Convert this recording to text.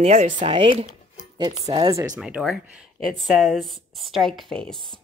The other side, it says, there's my door, it says Strike Face.